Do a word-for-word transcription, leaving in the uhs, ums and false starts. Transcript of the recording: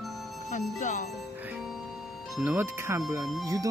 看不到。 Not 看不到，you don't.